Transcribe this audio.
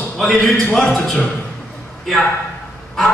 Alle Leute warten schon. Ja.